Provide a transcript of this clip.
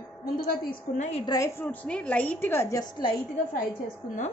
ముందుగా తీసుకున్న ఈ డ్రై ఫ్రూట్స్ని లైట్గా, జస్ట్ లైట్గా ఫ్రై చేసుకుందాం.